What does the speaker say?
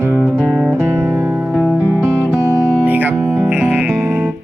นี่ครับ